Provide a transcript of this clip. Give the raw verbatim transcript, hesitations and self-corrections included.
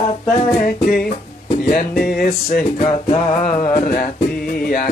Teke yen isih kotor ati.